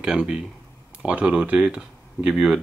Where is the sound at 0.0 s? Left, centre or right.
Centre.